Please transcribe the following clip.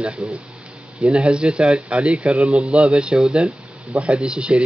Nahvehu. Yine Hazreti Ali kerremallahu veçhehu'den bu hadisi şerif.